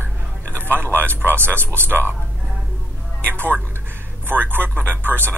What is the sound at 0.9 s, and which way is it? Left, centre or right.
Speech, right.